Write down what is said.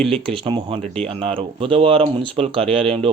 పిల్లి కృష్ణమోహన్ రెడ్డి అన్నారు. బుధవారం మున్సిపల్ కార్యాలయంలో.